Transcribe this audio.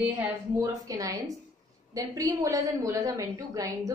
They have more of canines. Then premolars and molars are meant to grind the